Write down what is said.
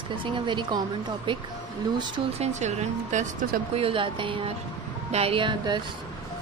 Discussing a very common topic, loose stools in children. दस्त तो सबको ही हो जाते हैं यार, डायरिया, दस्त।